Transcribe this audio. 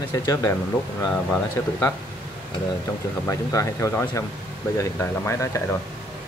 Nó sẽ chớp đèn một lúc và nó sẽ tự tắt. Trong trường hợp này chúng ta hãy theo dõi xem. Bây giờ hiện tại là máy đã chạy rồi.